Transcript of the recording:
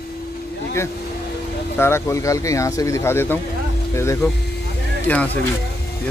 ठीक है। सारा खोल खाल के यहाँ से भी दिखा देता हूँ, ये देखो यहाँ से भी, ये।